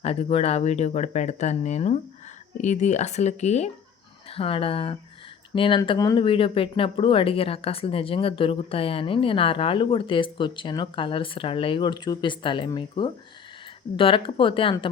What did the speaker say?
అది కూడా ఆ వీడియో కూడా పెడతాను నేను. ఇది అసలుకి ఆడ నేను అంతకుముందు వీడియో పెట్టినప్పుడు అడిగారు, అక్క అసలు నిజంగా దొరుకుతాయా అని. నేను ఆ రాళ్ళు కూడా తీసుకొచ్చాను, కలర్స్ రాళ్ళు, అవి కూడా చూపిస్తాలే మీకు. దొరకపోతే అంత.